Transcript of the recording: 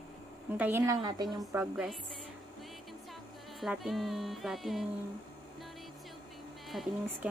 Hintayin lang natin yung progress. Flattening, flattening, flattening.